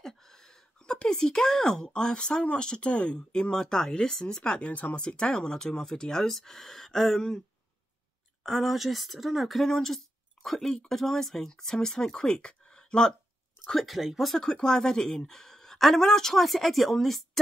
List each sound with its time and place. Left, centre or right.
0.0 s a sound: centre
2.4 s speech: centre
5.0 s speech: centre
8.5 s speech: centre
13.7 s speech: centre
14.3 s speech: centre